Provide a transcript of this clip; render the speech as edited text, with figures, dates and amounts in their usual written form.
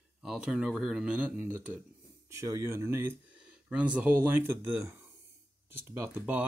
I'll turn it over here in a minute and let it show you underneath. It runs the whole length of the, just about the body.